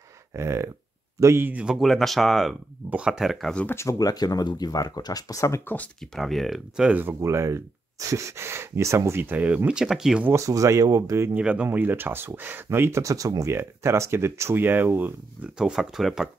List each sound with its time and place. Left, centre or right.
0.3 s speech: right
1.4 s speech: right
1.7 s speech: centre
2.9 s speech: centre
3.6 s speech: left
4.0 s speech: left
5.9 s speech: centre
7.2 s speech: right
9.7 s speech: centre
10.3 s speech: right
11.3 s speech: centre; by 13.0 s right
13.0 s speech: right
13.5 s speech: right
15.4 s speech: centre